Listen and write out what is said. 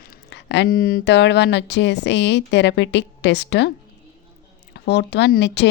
And third one వచ్చేసి therapeutic test. Fourth one నిశ్చయ.